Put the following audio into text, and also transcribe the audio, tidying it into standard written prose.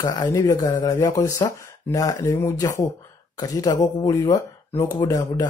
Alina ebiragalalagala by'akozesa ne bimuggyako, kati yeetaaga okubuulirwa n'okubudaabuda.